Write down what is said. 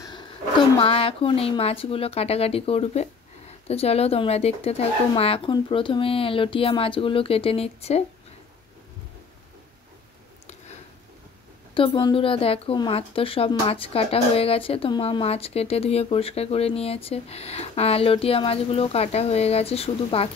তো মা এখন এই মাছগুলো কাটাকাটি করবে। তো চলো তোমরা দেখতে থাকো। মা এখন প্রথমে লটিয়া মাছগুলো কেটে নিচ্ছে। তো বন্ধুরা দেখো, মাছ তো সব মাছ কাটা হয়ে গেছে। তো মা মাছ কেটে ধুয়ে পরিষ্কার করে নিয়েছে। আর লটিয়া মাছগুলো কাটা হয়ে গেছে, শুধু বাকি।